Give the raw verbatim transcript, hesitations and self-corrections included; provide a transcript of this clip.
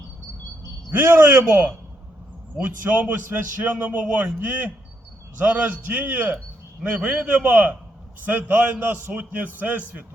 Віруємо! У цьому священному вогні зараз діє невидима вседайна сутність Всесвіту.